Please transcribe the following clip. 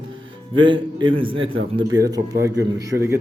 Ve evinizin etrafında bir yere toprağa gömün. Şöyle.